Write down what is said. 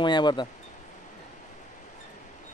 म यहाँबाट त।